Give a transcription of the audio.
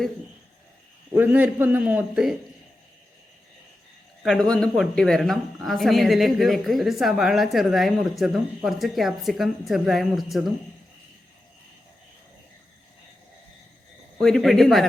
ഉഴുന്ന് പരിപ്പൊന്ന് മൂത്ത് കടുകൊന്ന് പൊട്ടി വരണം. ആ സമയത്ത് ഇതിലേക്ക് ഒരു സവാള ചെറുതായി മുറിച്ചതും കുറച്ച് ക്യാപ്സിക്കം ചെറുതായി മുറിച്ചതും ഒരു പിടി.